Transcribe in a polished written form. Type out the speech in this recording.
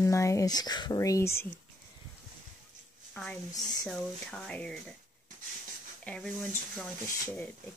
Night is crazy. I'm so tired. Everyone's drunk as shit.